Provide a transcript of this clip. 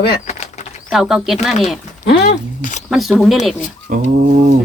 แม่ 997มาเนี่ย มันสูงได้เลขเนี่ย โอ้